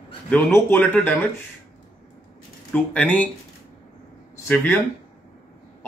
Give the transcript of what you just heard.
There was no collateral damage to any civilian.